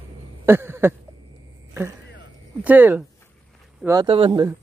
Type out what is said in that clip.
Cil, bawa teman tuh.